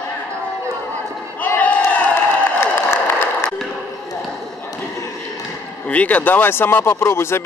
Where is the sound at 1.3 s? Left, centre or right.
Left.